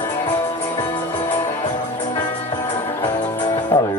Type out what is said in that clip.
Hello.